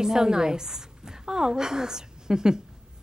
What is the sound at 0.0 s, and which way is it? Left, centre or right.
A woman's voice, centre.